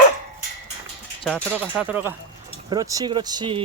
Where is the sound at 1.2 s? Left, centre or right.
Centre.